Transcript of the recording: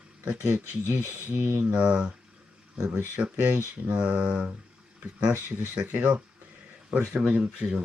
Takie 30 na 25 na 15, coś takiego. Po prostu będziemy przyrządzać.